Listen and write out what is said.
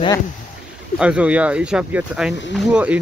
Ne? Also ja, ich habe jetzt 1 Uhr in.